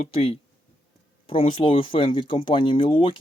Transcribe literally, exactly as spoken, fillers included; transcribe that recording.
Крутий промисловий фен від компанії Milwaukee.